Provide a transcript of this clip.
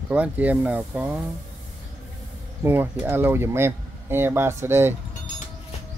Có anh chị em nào có mua thì alo giùm em. E3CD.